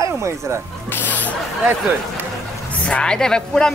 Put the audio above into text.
Pai ou mãe, será? É, senhor? Sai daí, vai furar.